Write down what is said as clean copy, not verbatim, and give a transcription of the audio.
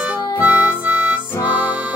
Song.